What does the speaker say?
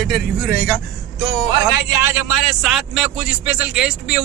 Review रहेगा। तो और गाइस आज हमारे साथ में कुछ स्पेशल गेस्ट भी।